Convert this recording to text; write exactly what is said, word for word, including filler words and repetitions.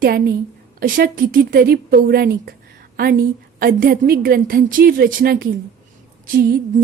त्याने अशा कितीतरी पौराणिक आणि आध्यात्मिक ग्रंथांची रचना केली जी.